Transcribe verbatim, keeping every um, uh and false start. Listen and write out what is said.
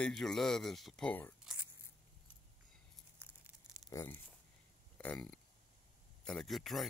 Needs your love and support. And, and, and a good trainer.